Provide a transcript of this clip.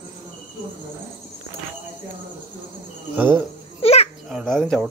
അത് അവിടെ ആരും ചവിട്ട.